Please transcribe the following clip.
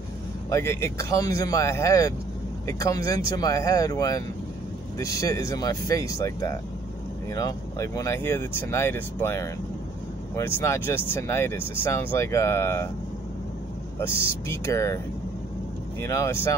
Like, it comes in my head. It comes into my head when the shit is in my face like that. You know? Like, when I hear the tinnitus blaring. When it's not just tinnitus, it sounds like a speaker. You know? It sounds